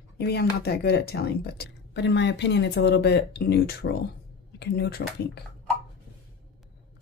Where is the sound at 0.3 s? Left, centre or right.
Left.